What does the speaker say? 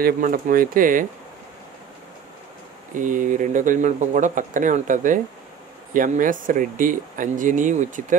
కళ్యాణ మండపం అయితే ఈ రెండో కళ్యాణ మండపం కూడా పక్కనే ఉంటుంది. ఎంఎస్ రెడ్డి అంజనీ ఉచిత.